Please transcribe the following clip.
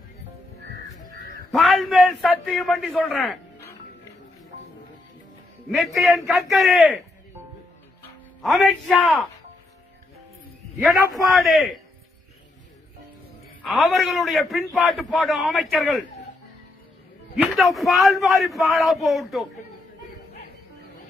பால் மேல் சத்தியம் பண்ணி சொல்றேன், நித்தியன் கட்கரி, அமித்ஷா, எடப்பாடி அவர்களுடைய பின்பாட்டு பாடும் அமைச்சர்கள் இந்த பால் மாதிரி பாழா போகட்டும்.